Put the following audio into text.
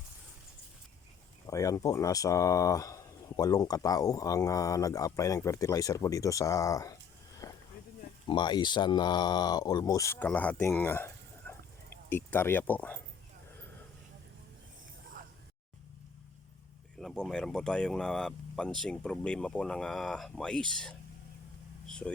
Ayan po, nasa 8 katao ang nag-apply ng fertilizer po dito sa maisan na almost kalahating hektarya po. Ayan po, mayroon po tayong napansing problema po ng mais. So